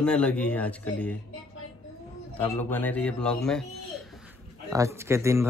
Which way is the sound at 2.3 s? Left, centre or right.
Centre.